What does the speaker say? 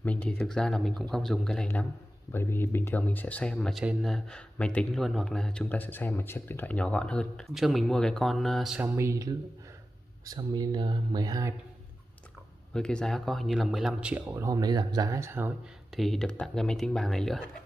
Mình thì thực ra là mình cũng không dùng cái này lắm, bởi vì bình thường mình sẽ xem ở trên máy tính luôn, hoặc là chúng ta sẽ xem ở chiếc điện thoại nhỏ gọn hơn. Trước mình mua cái con Xiaomi 12 với cái giá có hình như là 15 triệu, hôm đấy giảm giá hay sao ấy, thì được tặng cái máy tính bảng này nữa.